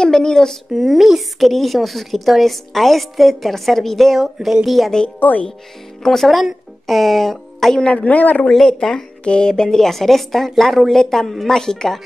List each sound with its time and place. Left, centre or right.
0.0 s speech: centre
0.7 s a woman's voice: centre
6.0 s a woman's voice: centre
7.9 s a woman's voice: left
9.2 s a woman's voice: left